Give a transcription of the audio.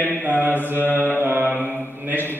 За нещо,